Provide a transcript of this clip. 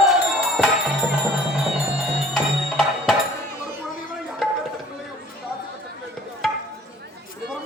ஒரு பொழுது இவனை யார் பெற்ற பிள்ளையோ? காசு பெற்ற பிள்ளை.